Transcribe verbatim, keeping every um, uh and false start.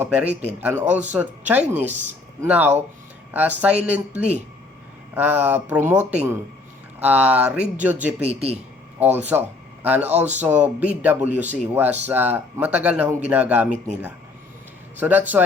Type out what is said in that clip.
Operated, and also Chinese now uh, silently uh, promoting uh, Radio G P T also, and also B W C was uh, matagal na hong ginagamit nila. So that's why.